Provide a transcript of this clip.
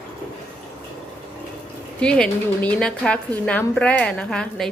ที่เห็นอยู่นี้นะคะคือน้ำแร่นะคะใน